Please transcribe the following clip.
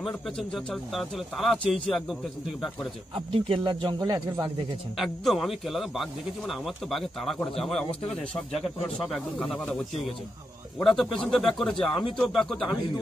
আমার পেছন যা তারা ছিল, তারা চেয়েছে একদম পেছন থেকে ব্যাক করেছে। আপনি কেল্লার জঙ্গলে আজকের বাঘ দেখেছেন? একদম, আমি কেল্লাতে বাঘ দেখেছি, মানে আমার তো বাঘে তাড়া করেছে। আমার অবস্থা গেছে, সব জ্যাকেট ফ্যাকেট সব একদম কাদা ফাদা ভর্তি হয়ে গেছে। ওরা তো পেছন থেকে ব্যাক করেছে, আমি তো ব্যাক করতে, আমি শুধু।